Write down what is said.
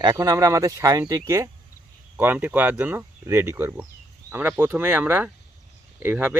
এখন আমরা আমাদের সায়নটিকে কলমটি করার জন্য রেডি করব। আমরা প্রথমেই এইভাবে।